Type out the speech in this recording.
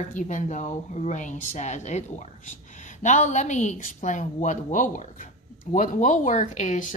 Even though Rain says it works. Now let me explain what will work. What will work is